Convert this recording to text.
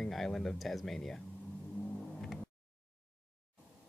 Island of Tasmania.